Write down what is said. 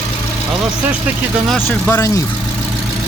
Але все ж таки до наших баранів.